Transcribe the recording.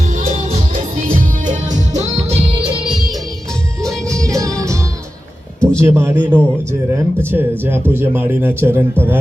પૂજ્ય માડીનો જે રેમ્પ છે, જ્યાં પૂજ્ય માડીના ચરણ પધારે.